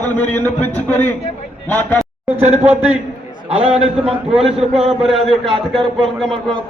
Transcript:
మీరు వినిపించుకొని మా కష్టం చనిపోద్ది. అలా అనేసి మన పోలీసులు కూడా మరి అది అధికార పరంగా మనకు.